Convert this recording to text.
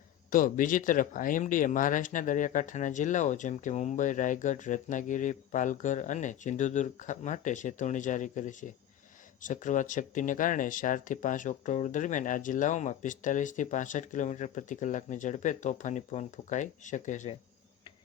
તો બીજી તરફ આઈએમડીએ મહારાષ્ટ્રના દરિયાકાંઠાના જિલ્લાઓ જેમ કે મુંબઈ, રાયગઢ, રત્નાગીરી, પાલઘર અને સિંધુદુર્ગ માટે ચેતવણી જારી કરી છે. ચક્રવાત શક્તિને કારણે 4થી 5 ઓક્ટોબર દરમિયાન આ જિલ્લાઓમાં 45થી 65 કિલોમીટર પ્રતિ કલાકની ઝડપે તોફાની પવન ફૂંકાઈ શકે છે.